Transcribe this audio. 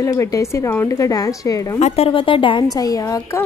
పెట్టేసి రౌండ్ గా డాన్స్ చేయడం. ఆ తర్వాత డాన్స్ అయ్యాక.